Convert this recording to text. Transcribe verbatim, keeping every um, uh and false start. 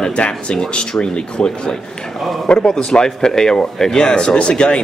Adapting extremely quickly. What about this LifePad A eight hundred? Yeah, so this again